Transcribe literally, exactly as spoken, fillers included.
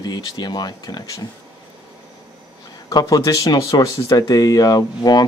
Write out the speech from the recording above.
the H D M I connection. A couple additional sources that they uh, want.